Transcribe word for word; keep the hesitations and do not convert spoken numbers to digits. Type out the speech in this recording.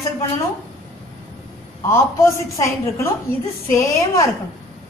பண்ணணும், opposite sign இருக்கணும், இது சேமா இருக்கணும்.